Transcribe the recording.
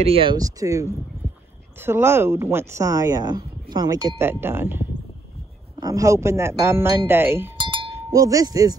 Videos to load once I finally get that done. I'm hoping that by Monday, well, this is